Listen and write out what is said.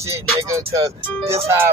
Shit, nigga, cause this how.